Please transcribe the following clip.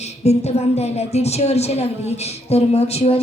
भिंत बांधायला 150 वर्षे लागली, तर मग शिवाजी.